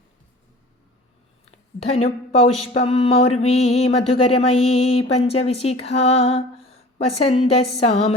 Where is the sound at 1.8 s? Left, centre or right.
Left.